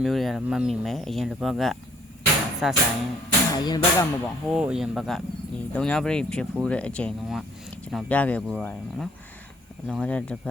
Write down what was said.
မျိုးတွေကတော့မှတ်မိမယ်အရင်တစ်ပတ်ကစဆိုင်ရင်အရင်တစ်ပတ်ကမဟုတ်ပါဟိုးအရင်ဘက်ကဒီတုံညာပရိဖြစ်ဖူးတဲ့အချိန်တုန်းကကျွန်တော်ပြခဲ့ဖူးပါတယ်ပေါ့နော်လွန်ခဲ့တဲ့တစ်ပတ်။